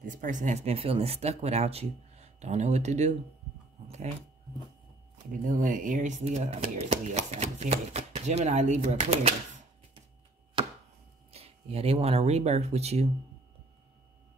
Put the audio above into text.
This person has been feeling stuck without you. Don't know what to do. Okay. Could be dealing with Aries, Leo. I'm Aries, Leo, Sagittarius, Gemini, Libra, Aquarius. Yeah, they want a rebirth with you.